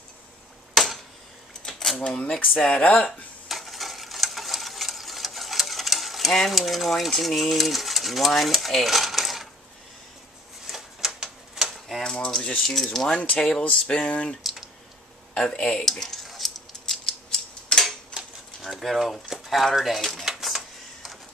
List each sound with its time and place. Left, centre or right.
0.7 s a sound: centre
2.0 s speech: left
3.1 s stir: centre
8.3 s coin: centre
10.7 s typewriter: centre
12.2 s speech: centre
12.6 s speech: centre
13.4 s speech: centre
14.4 s typing: centre
15.5 s a sound: centre
19.6 s speech: centre
20.2 s a sound: centre